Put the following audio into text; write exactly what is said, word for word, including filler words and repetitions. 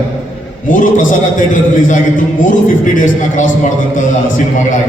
ಮೂರು Prasanna theatre release ಆಗಿತ್ತು. ಮೂರು ಫಿಫ್ಟಿ ಡೇಸ್ನ ಕ್ರಾಸ್ ಮಾಡಿದಂಥ ಸಿನಿಮಾಗಳಾಗಿತ್ತು.